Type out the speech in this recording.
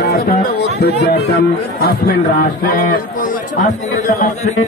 సిద్ధ్యర్థం అస్మిన్ రాష్ట్రే.